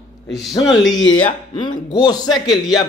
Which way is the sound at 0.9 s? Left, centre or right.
Centre.